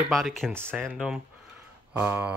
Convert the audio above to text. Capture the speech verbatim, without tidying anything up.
Everybody can sand them. Uh,